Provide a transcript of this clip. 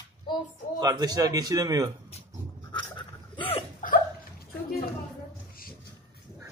Of of. Kardeşler geçinemiyor. Çok yaramazlar.